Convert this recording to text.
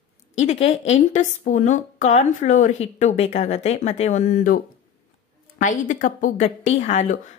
ಇದಕ್ಕೆ 8 spoon corn flour ಹಿಟ್ಟು ಬೇಕಾಗತ್ತೆ, ಮತ್ತು ಒಂದು 5 ಕಪ್ಪು ಗಟ್ಟಿ ಹಾಲು.